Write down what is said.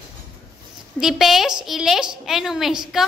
Dipesh, Ilesh and Umesh, come.